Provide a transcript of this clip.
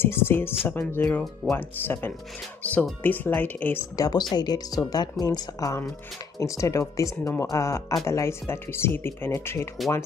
CC7017. So this light is double-sided, so that means instead of these normal other lights that we see, they penetrate one